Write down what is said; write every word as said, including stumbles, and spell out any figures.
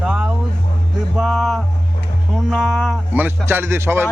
দাউদ, দেবা, সোনা, মানে চারিদিকে সবাই।